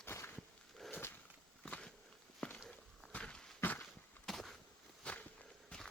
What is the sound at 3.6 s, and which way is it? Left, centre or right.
Horse, left.